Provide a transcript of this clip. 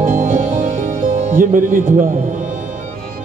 ये मेरे लिए दुआ है।